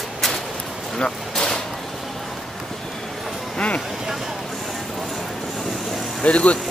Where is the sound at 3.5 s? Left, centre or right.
Left.